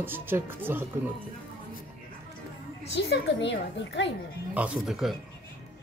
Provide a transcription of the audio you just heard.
ちっちゃい靴履くのって。小さくねえわ、でかいのよ。あ、そう、でかい。